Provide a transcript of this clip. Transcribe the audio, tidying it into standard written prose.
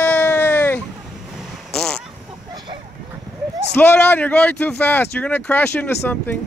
Slow down, you're going too fast. You're going to crash into something.